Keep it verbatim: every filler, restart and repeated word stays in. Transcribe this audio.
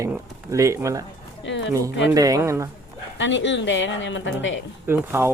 เละมาละ เออ นี่มันแดงอะเนาะ อันนี้อึ่งแดงอันนี้มันตั้งแดง อึ่งเผา